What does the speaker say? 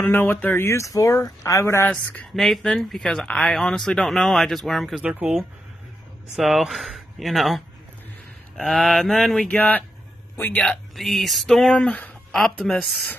To know what they're used for, I would ask Nathan, because I honestly don't know. I just wear them because they're cool. So, you know. And then we got the Storm Optimus.